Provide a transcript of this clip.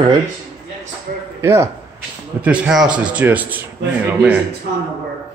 Yeah, it's perfect. Yeah. But this house is just, man, oh man. A ton of work.